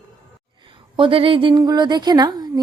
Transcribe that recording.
ওদের এই দিনগুলো দেখে না।